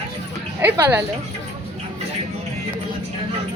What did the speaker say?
এই পালালো।